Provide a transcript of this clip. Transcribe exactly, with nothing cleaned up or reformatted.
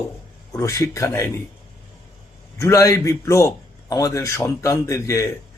কোনো শিক্ষা নেয়নি। জুলাই বিপ্লব আমাদের সন্তানদের যে।